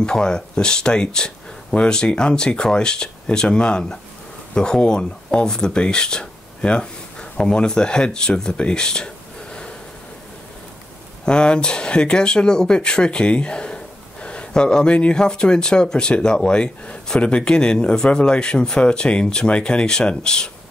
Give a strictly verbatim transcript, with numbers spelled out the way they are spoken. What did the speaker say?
Empire, the state, whereas the Antichrist is a man, the horn of the beast, yeah, on one of the heads of the beast. And it gets a little bit tricky. I mean, you have to interpret it that way for the beginning of Revelation thirteen to make any sense.